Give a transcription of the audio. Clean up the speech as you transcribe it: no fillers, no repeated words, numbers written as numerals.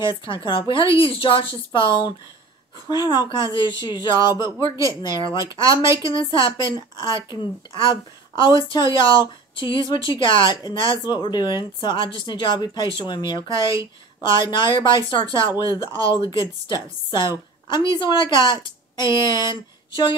Head's kind of cut off. We had to use Josh's phone. We had all kinds of issues, y'all, but we're getting there. Like, I'm making this happen. I always tell y'all to use what you got, and that's what we're doing. So I just need y'all to be patient with me, okay? Like, not everybody starts out with all the good stuff. So I'm using what I got and showing